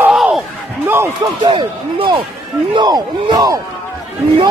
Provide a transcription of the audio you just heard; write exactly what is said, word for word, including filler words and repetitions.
Non, sortez! Non, non, non, non.